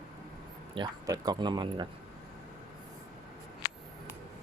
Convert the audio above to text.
เดี๋ยวเปิดก๊อกน้ำมันก่อน